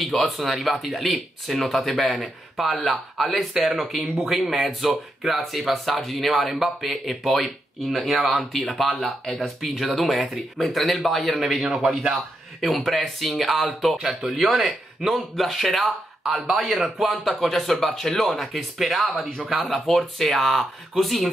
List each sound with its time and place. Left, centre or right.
0.0 s speech: centre
13.9 s speech: centre
14.5 s speech: centre